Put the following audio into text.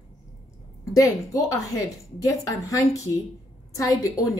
Then go ahead, get an hanky, tie the onion.